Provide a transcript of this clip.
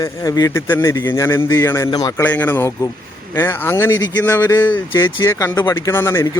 വീട്ടിൽ തന്നെ ഇരിക്കും, ഞാൻ എന്ത് ചെയ്യണം, എന്റെ മക്കളെ എങ്ങനെ നോക്കും, അങ്ങനെ ഇരിക്കുന്നവർ ചേച്ചിയെ കണ്ടു പഠിക്കണമെന്നാണ് എനിക്ക്.